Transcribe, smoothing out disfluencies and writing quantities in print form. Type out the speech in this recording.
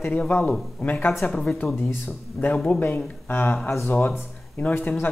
Teria valor. O mercado se aproveitou disso, derrubou bem as odds e nós temos